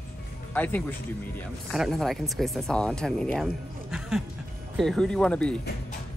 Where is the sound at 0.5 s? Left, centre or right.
Centre.